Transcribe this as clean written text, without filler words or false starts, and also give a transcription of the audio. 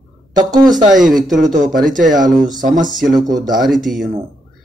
తక్కువ స్థాయి వ్యక్తులతో పరిచయాలు సమస్యలకు దారితీయును.